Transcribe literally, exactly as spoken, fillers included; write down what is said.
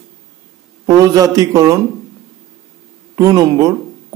প্রজাতিকরণ, two নম্বর।